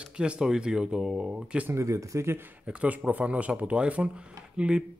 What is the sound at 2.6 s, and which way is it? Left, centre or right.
Speech, right.